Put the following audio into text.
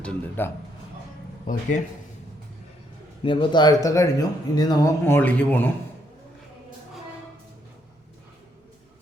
ഉണ്ട് കേട്ടോ. ഓക്കെ, ഇനിയിപ്പോൾ താഴത്തെ കഴിഞ്ഞു. ഇനി നമ്മൾ മുകളിലേക്ക് പോകണം.